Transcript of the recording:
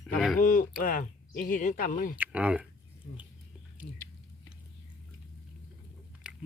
ตำบักหุ่ง เออ อีกทีนึงตำมั้ย เอา